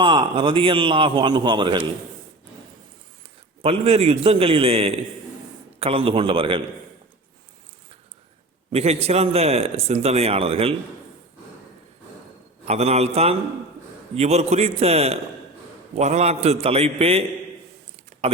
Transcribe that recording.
ரதியல்லாஹு அன்ஹு அவர்கள் பல்வேறு யுத்தங்களிலே கலந்து கொண்டவர்கள், மிகச்சிறந்த சிந்தனையாளர்கள். அதனால்தான் இவர் குறித்த வரலாற்று தலைப்பே.